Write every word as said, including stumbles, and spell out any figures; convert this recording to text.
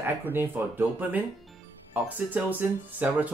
Acronym for dopamine, oxytocin, serotonin.